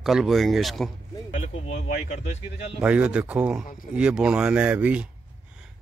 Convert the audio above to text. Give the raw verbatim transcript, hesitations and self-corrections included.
कल बोएंगे इसको। पहले को वाई कर दो इसकी तो चलो। भाइयों देखो ये बोना है नया बीज।